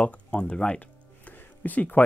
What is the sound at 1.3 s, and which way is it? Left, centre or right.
Music, left.